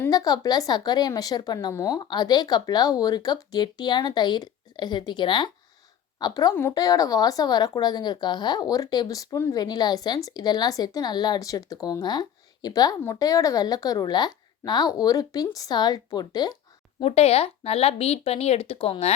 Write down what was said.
எந்த கப்பில் சர்க்கரையை மெஷர் பண்ணமோ அதே கப்பில் 1 கப் கெட்டியான தயிர் சேர்த்திக்கிறேன். அப்புறம் முட்டையோட வாசம் வரக்கூடாதுங்கிறதுக்காக 1 table spoon vanilla essence இதெல்லாம் சேர்த்து நல்லா அடித்து எடுத்துக்கோங்க. இப்போ முட்டையோட வெள்ளைக்கருவில் நான் 1 பிஞ்ச் சால்ட் போட்டு முட்டையை நல்லா பீட் பண்ணி எடுத்துக்கோங்க.